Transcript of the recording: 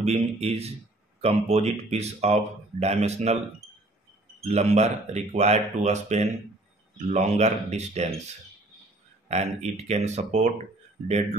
Beam is composite piece of dimensional lumber required to span longer distance, and it can support dead.